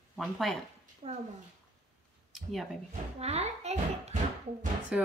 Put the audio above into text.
One plant. Mama. Yeah, baby. Why is it purple? So